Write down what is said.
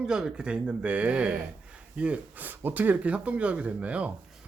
협동조합 이렇게 돼 있는데 이게 어떻게 이렇게 협동조합이 됐나요?